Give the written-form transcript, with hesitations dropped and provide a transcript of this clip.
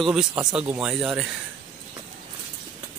को भी साथ साथ घुमाए जा रहे हैं।